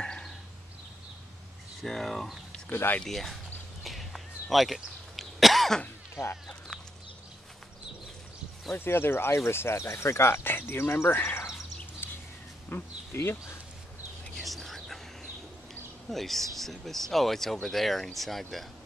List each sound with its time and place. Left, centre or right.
0.0 s a sound: centre
1.8 s speech: centre
3.8 s cough: centre
8.7 s speech: left
11.1 s speech: left
12.0 s a sound: left
12.7 s speech: left
14.3 s whispering: centre
16.1 s speech: centre